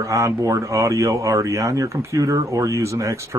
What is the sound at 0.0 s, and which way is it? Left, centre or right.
Speech, right.